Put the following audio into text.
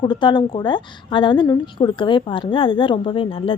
கொடுத்தாலும் கூட அதை வந்து நுணுக்கி கொடுக்கவே பாருங்கள், அதுதான் ரொம்பவே நல்லது.